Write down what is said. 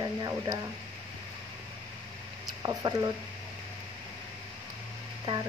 Udah overload. Kita.